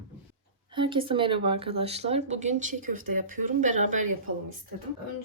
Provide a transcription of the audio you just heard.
Herkese merhaba arkadaşlar. Bugün çiğ köfte yapıyorum. Beraber yapalım istedim.